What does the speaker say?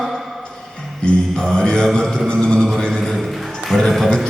ഈ ഭാര്യാഭർത്തൃബന്ധമെന്ന് പറയുന്നത് വളരെ പവിത്ര.